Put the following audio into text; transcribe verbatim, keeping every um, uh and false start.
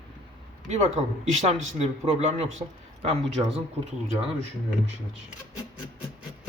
Bir bakalım. İşlemcisinde bir problem yoksa ben bu cihazın kurtulacağını düşünüyorum işin açığı.